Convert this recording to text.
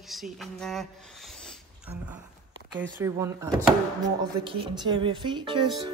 Seat in there, and I'll go through one or two more of the key interior features.